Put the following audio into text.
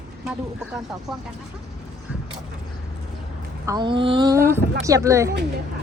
มาดูอุปกรณ์ต่อพ่วงกันนะคะ อ๋อ เพียบเลย รุ่นเลยค่ะ